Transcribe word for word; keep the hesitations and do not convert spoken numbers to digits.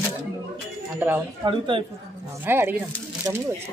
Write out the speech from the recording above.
అంటారు. అవును, అడిగితే అయిపోతుంది. అవునా, అడిగినాం ఇంతకుముందు వచ్చి.